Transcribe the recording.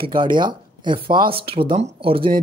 Tachycardia, a fast rhythm originating